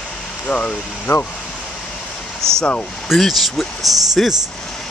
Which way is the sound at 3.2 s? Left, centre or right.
Centre.